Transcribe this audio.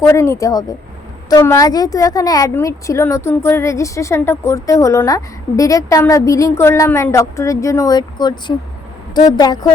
করে নিতে হবে। তো মা যেহেতু এখানে অ্যাডমিট ছিল, নতুন করে রেজিস্ট্রেশনটা করতে হলো না, ডিরেক্ট আমরা বিলিং করলাম অ্যান্ড ডক্টরের জন্য ওয়েট করছি। তো দেখো।